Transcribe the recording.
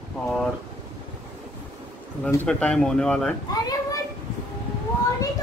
और लंच का टाइम होने वाला है। अरे वो।